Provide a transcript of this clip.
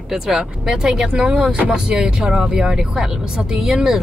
Det tror jag. Men jag tänker att någon gång så måste jag ju klara av att göra det själv. Så att det är ju en.